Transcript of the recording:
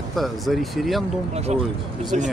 За референдум, ой, извиняюсь.